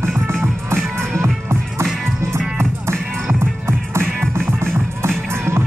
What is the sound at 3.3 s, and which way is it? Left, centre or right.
Music, right.